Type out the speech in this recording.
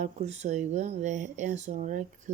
Parkur soygun ve en son olarak.